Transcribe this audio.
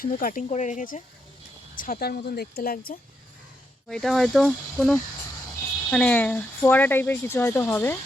সুন্দর কাটিং করে রেখেছে, ছাতার মতন দেখতে লাগছে। এটা হয়তো কোনো মানে ফোয়ারা টাইপের কিছু হয়তো হবে।